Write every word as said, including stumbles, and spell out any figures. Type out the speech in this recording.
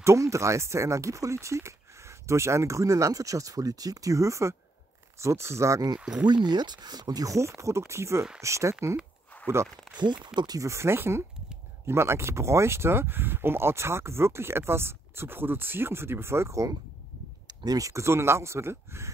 Dummdreiste Energiepolitik, durch eine grüne Landwirtschaftspolitik die Höfe sozusagen ruiniert und die hochproduktive Städten oder hochproduktive Flächen, die man eigentlich bräuchte, um autark wirklich etwas zu produzieren für die Bevölkerung, nämlich gesunde Nahrungsmittel,